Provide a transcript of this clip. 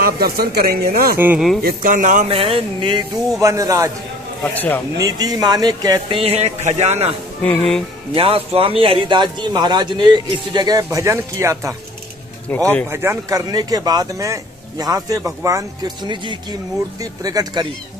आप दर्शन करेंगे ना, इसका नाम है निधु वनराज। अच्छा। निधि माने कहते हैं खजाना। यहाँ स्वामी हरिदास जी महाराज ने इस जगह भजन किया था और भजन करने के बाद में यहाँ से भगवान कृष्ण जी की मूर्ति प्रकट करी।